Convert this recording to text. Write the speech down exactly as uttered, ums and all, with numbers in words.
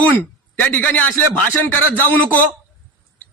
त्या ठिकाणी असले भाषण करत जाऊ नको.